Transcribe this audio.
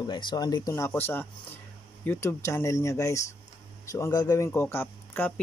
Guys. So andito na ako sa YouTube channel niya, guys. So ang gagawin ko, copy.